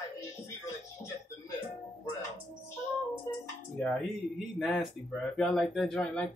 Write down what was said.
Yeah, he nasty, bro. If y'all like that joint, like.